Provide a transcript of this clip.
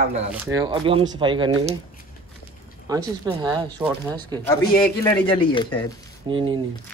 आप लगा लो। ये अभी हम सफाई करने के। अंश इस पे है शॉर्ट है इसके। अभी एक ही लड़ी जली है शायद। नहीं नहीं नहीं।